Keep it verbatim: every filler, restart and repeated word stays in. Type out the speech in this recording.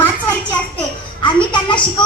वाचवायची असते. आम्ही त्यांना शिकवतो.